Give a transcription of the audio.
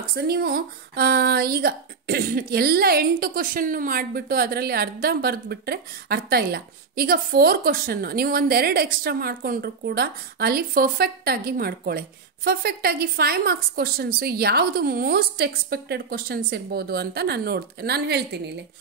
ನೀವು ಈಗ ಎಲ್ಲ 8 ಕ್ವಶನ್ನು ಮಾಡಿಬಿಟ್ಟು ಅದರಲ್ಲಿ ಅರ್ಧ ಬರೆದ್ಬಿಟ್ರೆ ಅರ್ಥ ಇಲ್ಲ. ಈಗ 4 ಕ್ವಶನ್ನು ನೀವು ಒಂದೆರಡು ಎಕ್ಸ್ಟ್ರಾ ಮಾಡಿಕೊಂಡ್ರು ಕೂಡ ಅಲ್ಲಿ ಪರ್ಫೆಕ್ಟಾಗಿ ಮಾಡ್ಕೊಳ್ಳಿ. ಪರ್ಫೆಕ್ಟಾಗಿ 5 ಮಾರ್ಕ್ಸ್ ಕ್ವಶನ್ಸು ಯಾವುದು most expected questions ಇರ್ಬೋದು ಅಂತ ನಾನು ಹೇಳ್ತೀನಿ ಇಲ್ಲಿ.